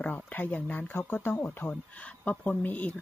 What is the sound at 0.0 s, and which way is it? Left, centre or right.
Speech, left.